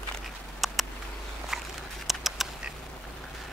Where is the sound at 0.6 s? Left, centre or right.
Centre.